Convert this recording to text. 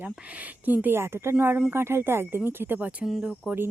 কিন্তু এতটা নরম কাঁঠাল তো একদমই খেতে পছন্দ করি।